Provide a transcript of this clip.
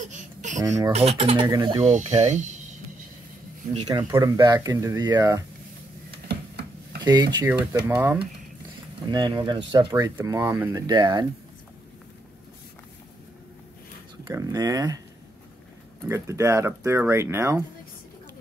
And we're hoping they're going to do okay. I'm just going to put them back into the cage here with the mom. And then we're going to separate the mom and the dad. So we got them there. I got the dad up there right now.